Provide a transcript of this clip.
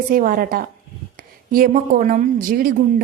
చేసేవారట. యమకోణం, జీడిగుండం.